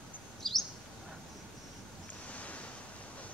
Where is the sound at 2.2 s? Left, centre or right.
Left.